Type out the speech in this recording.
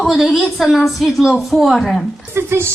Дивіться на світлофори. Це.